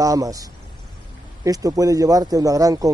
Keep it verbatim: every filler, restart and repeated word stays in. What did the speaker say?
Amas. Esto puede llevarte a una gran